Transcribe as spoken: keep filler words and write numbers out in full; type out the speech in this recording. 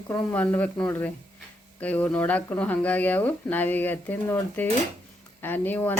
ಕ್ರುಮ್ ಅನ್ಬೇಕು ನೋಡ್ರಿ. ಇವು ನೋಡಕ್ಕೂ ಹಂಗಾಗ್ಯಾವು. ನಾವೀಗ ತಿಂದು ನೋಡ್ತೀವಿ. ನೀವು.